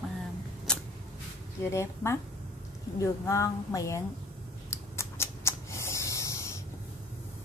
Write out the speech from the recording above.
Vừa đẹp mắt vừa ngon miệng.